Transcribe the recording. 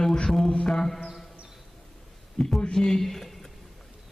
Hołówka. I później.